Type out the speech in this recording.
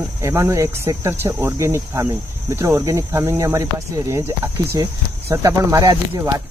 એમાંનું એક સેક્ટર છે organic farming. મિત્રો, ઓર્ગેનિક ફાર્મિંગની અમારી પાસે રેન્જ આખી છે, છતાં પણ મારે આજે જે વાત